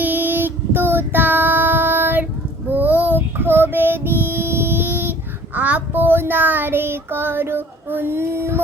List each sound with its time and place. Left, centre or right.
0.0 s child singing: right
5.5 s child singing: right
6.0 s child singing: right